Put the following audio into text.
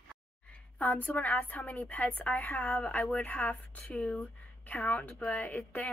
Someone asked how many pets I have. I would have to count, but the